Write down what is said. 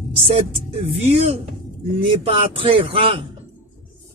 Cette ville n'est pas très grande.